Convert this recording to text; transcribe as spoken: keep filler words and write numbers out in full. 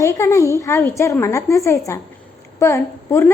आहे का नाही हा विचार मनात नसायचा, पण पूर्ण.